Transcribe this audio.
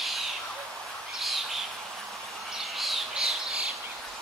(no speech)